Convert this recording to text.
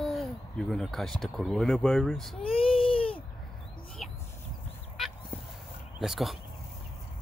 You're gonna catch the coronavirus? Let's go.